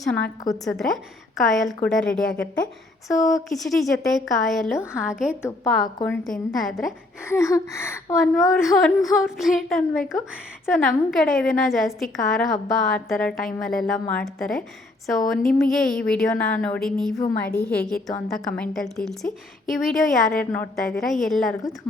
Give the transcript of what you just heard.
ಚೆನ್ನಾಗಿ ಕುದಿಸಿದ್ರೆ ಕಾಯಲ್ಲಿ ಕೂಡ ರೆಡಿ ಆಗುತ್ತೆ. ಸೊ ಕಿಚಡಿ ಜೊತೆ ಕಾಯಲು ಹಾಗೆ ತುಪ್ಪ ಹಾಕ್ಕೊಂಡು ತಿಂತಾಯಿದ್ರೆ one more one more plate ಅನ್ನಬೇಕು. ಸೊ ನಮ್ಮ ಕಡೆ ಇದನ್ನು ಜಾಸ್ತಿ ಖಾರ ಹಬ್ಬ ಆ ಥರ ಟೈಮಲ್ಲೆಲ್ಲ ಮಾಡ್ತಾರೆ. ಸೊ ನಿಮಗೆ ಈ ವಿಡಿಯೋನ ನೋಡಿ ನೀವು ಮಾಡಿ ಹೇಗಿತ್ತು ಅಂತ ಕಮೆಂಟಲ್ಲಿ ತಿಳಿಸಿ. ಈ ವಿಡಿಯೋ ಯಾರ್ಯಾರು ನೋಡ್ತಾ ಇದ್ದೀರಾ ಎಲ್ಲರಿಗೂ ತುಂಬ.